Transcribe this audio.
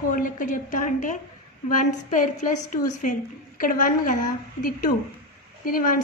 Code లెక్క చెప్తా అంటే 1 square plus 2 square. ఇక్కడ 1 కదా, ఇది 2, దీన్ని 1.